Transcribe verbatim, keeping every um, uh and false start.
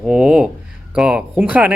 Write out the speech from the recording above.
โห ก็คุ้มค่าแน่